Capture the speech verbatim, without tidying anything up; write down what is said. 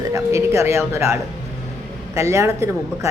തരാം. എനിക്കറിയാവുന്ന ഒരാൾ കല്യാണത്തിന് മുമ്പ്.